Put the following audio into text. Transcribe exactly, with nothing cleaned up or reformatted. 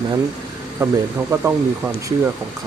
นั้นเขมรเขาก็ต้องมีความเชื่อของเขา